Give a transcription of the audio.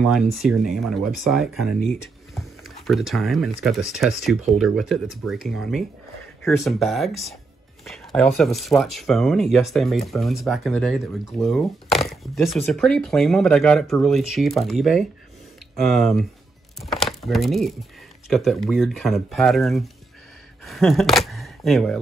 Online and see her name on a website. Kind of neat for the time. And it's got this test tube holder with it that's breaking on me. Here's some bags. I also have a Swatch phone. Yes, they made phones back in the day that would glow. This was a pretty plain one, but I got it for really cheap on eBay. Very neat. It's got that weird kind of pattern. Anyway,